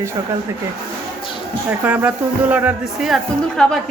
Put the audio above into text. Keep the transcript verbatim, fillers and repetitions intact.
সকাল থেকে। এখন আমরা তুন্দুল অর্ডার দিছি। আর তুন্দুল খাবা কি?